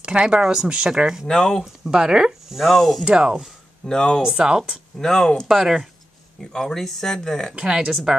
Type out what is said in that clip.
Can I borrow some sugar? No. Butter? No. Dough? No. Salt? No. Butter? You already said that. Can I just borrow?